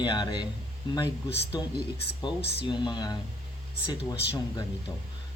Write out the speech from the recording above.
Nangyayari, may gustong i-expose yung mga sitwasyong ganito.